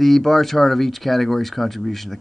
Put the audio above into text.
The bar chart of each category's contribution to the